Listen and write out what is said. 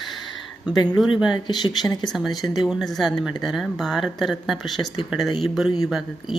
ಬೆಂಗಳೂರು ವಿಭಾಗಕ್ಕೆ ಶಿಕ್ಷಣಕ್ಕೆ ಸಂಬಂಧಿಸಿದಂತೆ ಉನ್ನತ ಸಾಧನೆ ಮಾಡಿದ್ದಾರೆ. ಭಾರತ ರತ್ನ ಪ್ರಶಸ್ತಿ ಪಡೆದ ಇಬ್ಬರು ಈ ವಿಭಾಗ.